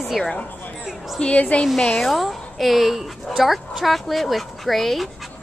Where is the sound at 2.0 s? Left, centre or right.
Centre.